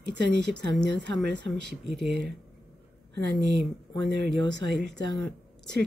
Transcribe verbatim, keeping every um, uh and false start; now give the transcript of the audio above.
이천이십삼 년 삼월 삼십일 일 하나님, 오늘 여호수아 일 장을 칠.